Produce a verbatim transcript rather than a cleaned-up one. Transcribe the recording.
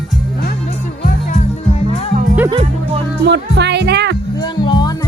รู้สึกว่าจะเหนื่อยแล้ว หมดไฟแล้ว เครื่องร้อน